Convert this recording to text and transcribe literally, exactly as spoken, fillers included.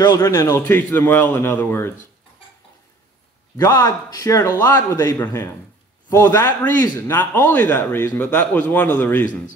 Children and he'll teach them well, in other words. God shared a lot with Abraham for that reason. Not only that reason, but that was one of the reasons.